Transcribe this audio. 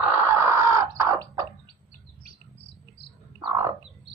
(no speech)